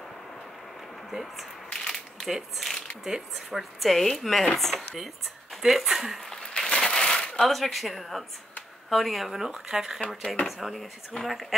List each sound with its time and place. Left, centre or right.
1.1 s speech: centre
1.7 s a sound: centre
3.0 s speech: centre
6.3 s a sound: centre
7.4 s speech: centre
9.9 s speech: centre
10.4 s speech: centre
11.1 s speech: left